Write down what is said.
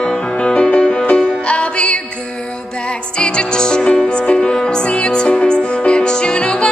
I'll be your girl backstage at your shows, ropes and guitars. Yeah, 'cause you know.